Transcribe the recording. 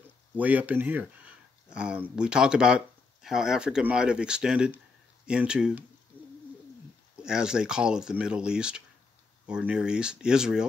way up in here. We talk about how Africa might have extended into, as they call it, the Middle East or Near East, Israel.